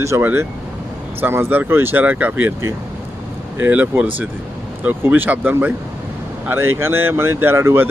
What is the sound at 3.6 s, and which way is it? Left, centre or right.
Speech, centre.